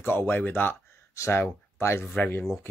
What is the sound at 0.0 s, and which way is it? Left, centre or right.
Speech, left.